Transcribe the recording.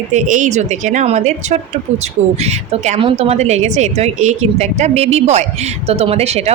এই যে দেখে না আমাদের ছোট্ট পুচকু, তো কেমন তোমাদের লেগেছে? এ কিন্তু একটা বেবি বয়, তো তোমাদের সেটা।